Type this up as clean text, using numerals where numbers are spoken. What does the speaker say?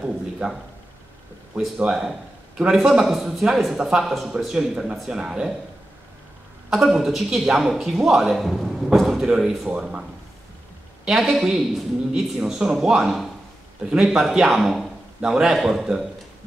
Pubblica, questo è, che una riforma costituzionale è stata fatta su pressione internazionale. A quel punto ci chiediamo chi vuole questa ulteriore riforma. E anche qui gli indizi non sono buoni, perché noi partiamo da un report.